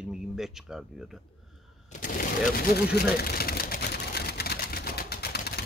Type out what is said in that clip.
20-25 çıkar diyordu. Bu kuşu da.